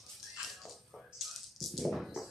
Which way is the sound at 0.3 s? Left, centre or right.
Centre.